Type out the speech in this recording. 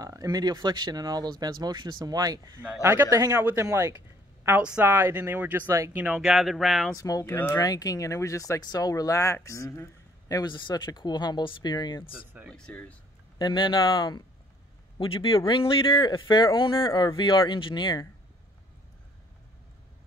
Immediate Affliction and all those bands, Motionless in White. Nice. I got to hang out with them like outside, and they were just like, you know, gathered round, smoking and drinking, and it was just like so relaxed. Mm-hmm. It was just such a cool, humble experience. That's sick. Like serious. And then, would you be a ringleader, a fair owner, or a VR engineer?